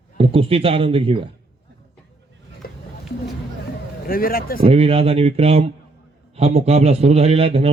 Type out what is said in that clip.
आणि कुस्तीचा आनंद घेऊया. रविराज आणि विक्रम हा मुकाबला सुरू झालेला आहे.